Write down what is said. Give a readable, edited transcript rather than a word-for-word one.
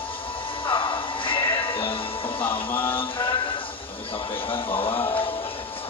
Yang pertama kami sampaikan bahwa.